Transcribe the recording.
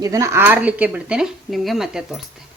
ಇದನ್ನು ಆರಲಿಕ್ಕೆ ಬಿಡ್ತೇನೆ, ನಿಮಗೆ ಮತ್ತೆ ತೋರಿಸ್ತೇನೆ.